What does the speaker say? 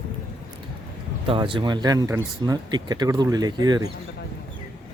താജ്മഹലിന്റെ എൻട്രൻസിൽ നിന്ന് ടിക്കറ്റ് കൊടുത്ത് ഉള്ളിലേക്ക് കയറി.